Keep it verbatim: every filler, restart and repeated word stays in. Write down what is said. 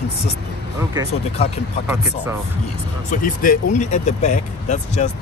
System. Okay. So the car can park, Park itself. itself. Yes. Okay. So if they're only at the back, that's just.